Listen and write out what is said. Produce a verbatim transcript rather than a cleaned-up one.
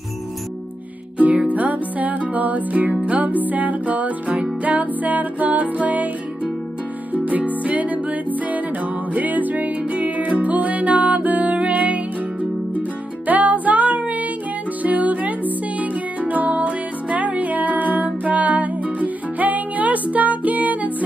Here comes Santa Claus, here comes Santa Claus, right down Santa Claus Lane. Vixen and Blitzen and all his reindeer pulling on the rein. Bells are ringing, children singing, all is merry and bright. Hang your stocking and